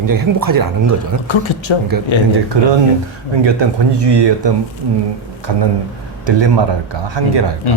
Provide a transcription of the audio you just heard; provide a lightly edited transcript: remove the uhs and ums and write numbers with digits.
굉장히 행복하지 않은 거죠. 그렇겠죠. 그러니까 이제 그런 게 어떤 권위주의의 어떤 갖는 딜레마랄까 한계랄까.